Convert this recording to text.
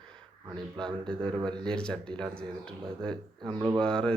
മണി പ്ലാന്റിന്റെ ഇതൊരു വലിയൊരു ചട്ടിയിലാണ് ചെയ്തിട്ടുള്ളത്. നമ്മൾ വേറെ.